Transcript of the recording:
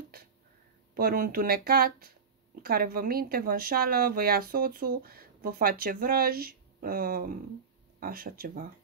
Părul întunecat, care vă minte, vă înșală, vă ia soțul, vă face vrăji, așa ceva.